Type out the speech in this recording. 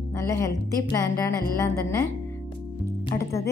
നല്ല ഹെൽത്തി പ്ലാന്റാണ് എല്ലാം തന്നെ. അടുത്തത്.